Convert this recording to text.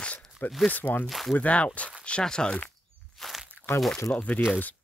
But this one without Chateau. I watch a lot of videos.